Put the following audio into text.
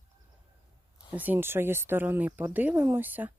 З іншої сторони подивимося.